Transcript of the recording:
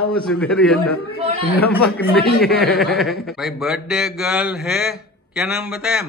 वो शुगर ही है ना, नमक नहीं है। भाई बर्थडे गर्ल है, क्या नाम बताया?